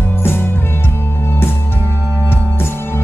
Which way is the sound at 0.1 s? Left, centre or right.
Left.